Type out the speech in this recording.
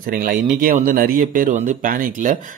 சரிங்களா? இன்றைக்கே வந்து நிறைய பேர் வந்து பேனிக்கில்.